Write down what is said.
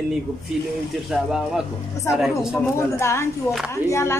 Ni ko fii ɗum iwtirta ɓaawo makko. Sabu ɗum, ko mo wonduɗaa hanki wo, anndi Alla.